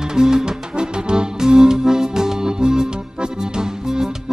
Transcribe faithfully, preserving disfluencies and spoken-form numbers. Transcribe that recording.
(no speech)